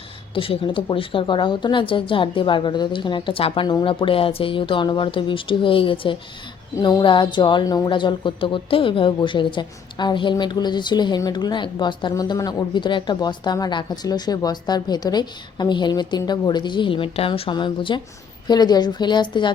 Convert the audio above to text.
তো সেখানে তো পরিষ্কার করা হতো না, যে ঝাড় দিয়ে বার করা হতো। তো সেখানে একটা চাপা নোংরা পড়ে আছে, যেহেতু অনবরত বৃষ্টি হয়ে গেছে, নোংরা জল নোংরা জল করতে করতে ওইভাবে বসে গেছে। আর হেলমেটগুলো যে ছিল, হেলমেটগুলো এক বস্তার মধ্যে, মানে ওর ভিতরে একটা বস্তা আমার রাখা ছিল, সেই বস্তার ভেতরেই আমি হেলমেট তিনটা ভরে দিয়েছি। হেলমেটটা আমি সময় বুঝে ফেলে দিয়ে আসবো। ফেলে আসতে।